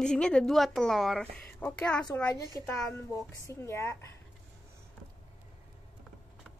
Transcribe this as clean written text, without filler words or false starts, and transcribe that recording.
Di sini ada dua telur. Oke, langsung aja kita unboxing ya.